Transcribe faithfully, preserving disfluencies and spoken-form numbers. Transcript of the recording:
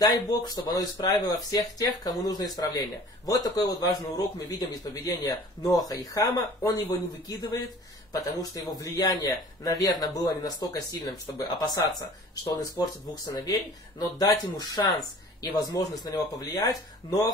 Дай Бог, чтобы оно исправило всех тех, кому нужно исправление. Вот такой вот важный урок мы видим из поведения Ноаха и Хама. Он его не выкидывает, потому что его влияние, наверное, было не настолько сильным, чтобы опасаться, что он испортит двух сыновей, но дать ему шанс и возможность на него повлиять, Ноах.